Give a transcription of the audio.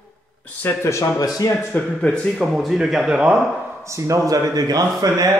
Cette chambre-ci, un petit peu plus petite, comme on dit, le garde-robe. Sinon, vous avez de grandes fenêtres.